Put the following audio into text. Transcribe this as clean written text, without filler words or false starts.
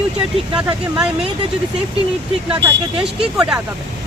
Future ঠিক না থাকে, মেয়েদের যদি সেফটি নিড ঠিক না থাকে, দেশ কি করে আগাবে?